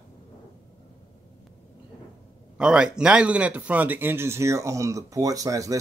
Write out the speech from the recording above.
All right, now you're looking at the front of the engines here on the port side.